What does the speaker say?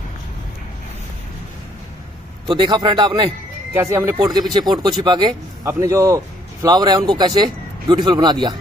तो देखा फ्रेंड आपने कैसे हमने पोट के पीछे पोट को छिपा के अपने जो फ्लावर है उनको कैसे ब्यूटीफुल बना दिया।